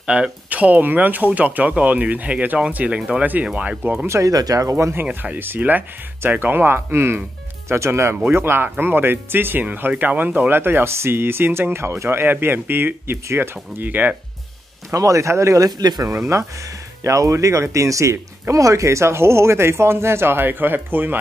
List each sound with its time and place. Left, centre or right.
0.0 s speech: centre
0.5 s speech: right
4.1 s speech: right
5.2 s speech: right
13.8 s speech: right
14.9 s speech: right
17.0 s speech: right